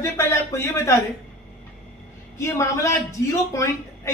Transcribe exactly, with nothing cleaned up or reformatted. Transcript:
सबसे पहले आपको ये बता दें कि ये मामला जीरो पॉइंट।